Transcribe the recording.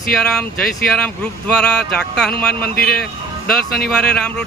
સિયારામ, જય સિયારામ ગ્રુપ દ્વારા જાગતા હનુમાન મંદિરે દર શનિવારે રામ રોટી.